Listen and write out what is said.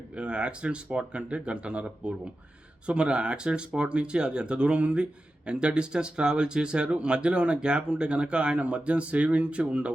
Accident spot కంటే గంటన్నర పూర్వం. సో మరి ఆ యాక్సిడెంట్ స్పాట్ నుంచి అది ఎంత దూరం ఉంది, ఎంత డిస్టెన్స్ ట్రావెల్ చేశారు, మధ్యలో ఉన్న గ్యాప్ ఉంటే కనుక ఆయన మద్యం సేవించి.